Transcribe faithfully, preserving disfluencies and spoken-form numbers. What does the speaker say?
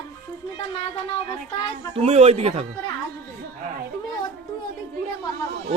সুস্মিতা না জানা অবস্থায় তুমি ওই দিকে থাকো। করে আসবে। তুমি ও- তুই ওদিক ঘুরে কথা বল।